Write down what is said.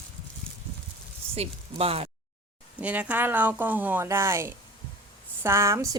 10 บาท นี่นะคะเราก็ห่อได้30